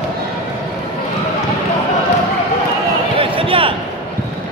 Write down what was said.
Ouais, très bien.